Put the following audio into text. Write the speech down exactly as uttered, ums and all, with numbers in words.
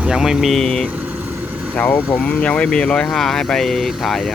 ยังไม่มี แถวผมยังไม่มีร้อยห้าให้ไปถ่าย.